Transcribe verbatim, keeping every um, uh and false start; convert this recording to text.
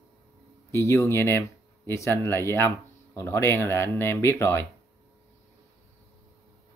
Dây dương nha anh em, dây xanh là dây âm, còn đỏ đen là anh em biết rồi.